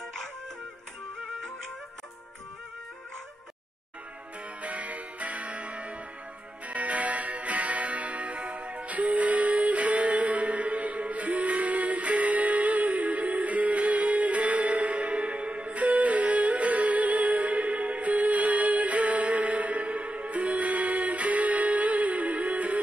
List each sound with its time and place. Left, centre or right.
4.6 s music: right